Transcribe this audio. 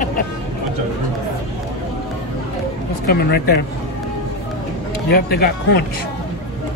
That's coming right there. Yep, they got conch.